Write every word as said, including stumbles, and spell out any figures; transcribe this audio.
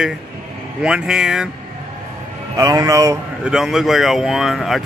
One hand. I don't know. It don't look like I won. I